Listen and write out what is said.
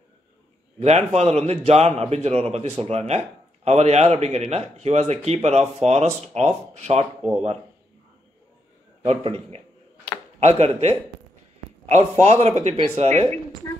Grand father வந்து John அப்படின்னு சொல்கிறவரை பற்றி சொல்கிறாங்க. அவர் யார் அப்படின்னு கேட்டிங்கன்னா, he was the keeper of forest of Shotover. Note பண்ணிக்கோங்க. அதுக்கடுத்து அவர் ஃபாதரை பற்றி பேசுகிறாரு.